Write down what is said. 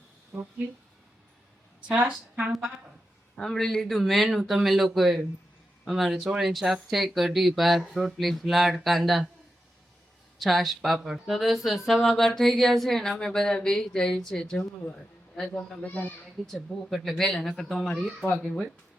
રોટલી, છાશ, અથાણું, પાપડ. સાંભળી લીધું મેનુ તમે લોકોએ. અમારે ચોળીનું શાક છે, કઢી, ભાત, રોટલી, સલાડ, કાંદા, છાશ, પાપડ. તો દોસ્તો, 12:15 થઈ ગયા છે અને અમે બધા બેસી જઈએ છીએ જમવા. આજે અમને બધાને લાગી છે ભૂખ, એટલે વહેલા, નકર તો અમારે 1 વાગે હોય.